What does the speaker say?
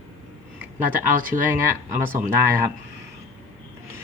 เราจะเอาเชื้อในนี้มาผสมได้นะครับ